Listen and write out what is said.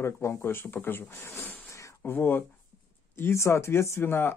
Вам кое-что покажу. Вот. И, соответственно,